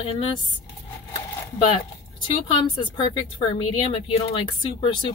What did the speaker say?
In this, but 2 pumps is perfect for a medium if you don't like super